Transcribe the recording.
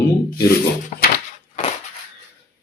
இருக்கும்.